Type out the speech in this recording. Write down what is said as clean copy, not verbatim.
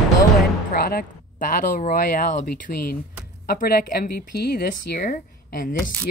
Low-end product battle royale between Upper Deck MVP this year and this